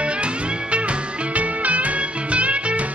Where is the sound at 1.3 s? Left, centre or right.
Right.